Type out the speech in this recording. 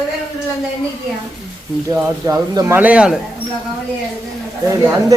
இந்த மலையாள் அந்த.